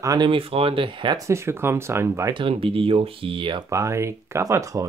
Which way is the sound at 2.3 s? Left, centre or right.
Right.